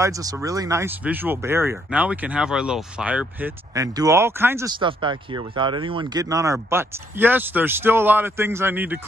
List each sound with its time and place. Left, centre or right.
0.0 s speech: centre